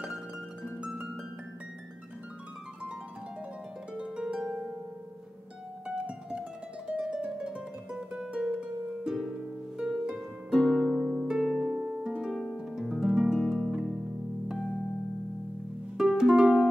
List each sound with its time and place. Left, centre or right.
0.7 s music: centre
3.9 s harp: centre
5.9 s music: centre
9.8 s harp: centre
11.5 s music: centre
11.8 s harp: centre
12.3 s harp: centre
13.4 s music: centre
16.0 s music: centre